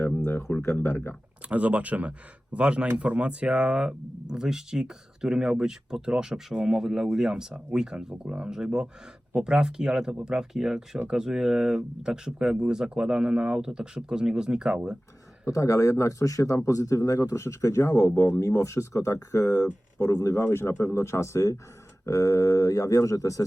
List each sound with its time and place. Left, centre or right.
0.0 s a sound: left
0.6 s speech: left
1.5 s speech: centre
15.4 s speech: left
20.3 s speech: left